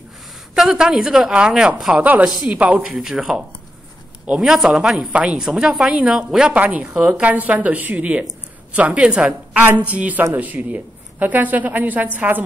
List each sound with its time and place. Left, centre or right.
0.6 s a woman's voice: centre